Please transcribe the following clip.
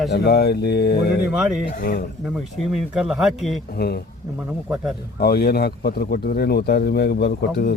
ಎಲ್ಲ ಇಲ್ಲಿ ಮೋಜಣಿ ಮಾಡಿ ನಮಗೆ ಸೀಮಿನ ಕಲ್ಲು ಹಾಕಿ ನಮಗೆ ಕೊಟ್ಟಾರೆ. ಅವಾಗ ಏನು ಹಕ್ಕು ಪತ್ರ ಕೊಟ್ಟಿದ್ರೆ, ಏನು ಉತ್ತಾರಿ ಮ್ಯಾಗ ಬರ್ದು ಕೊಟ್ಟಿದ್ರು?